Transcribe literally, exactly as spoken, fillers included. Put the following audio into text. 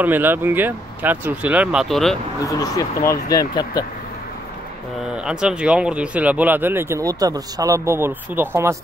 Yubormanglar bunga, karter ursanglar motori buzilishi ehtimoli juda ham katta. Ancha muncha yomg'irda yursanglar bo'ladi, lekin o'ta bir shalabbo bo'lib suvda qolmaslik.